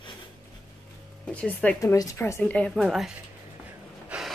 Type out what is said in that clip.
Which is like the most depressing day of my life.